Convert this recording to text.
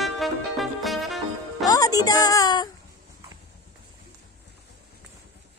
ও দিদা।